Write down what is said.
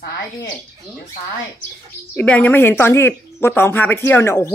ซ้ายดิเดี๋ยวซ้าย พี่แบงยังไม่เห็นตอนที่โกตองพาไปเที่ยวเนี่ยโอ้โห